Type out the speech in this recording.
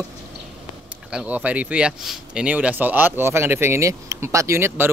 Akan Koko Fai review ya. Ini udah sold out. Koko Fai akan review yang ini 4 unit baru.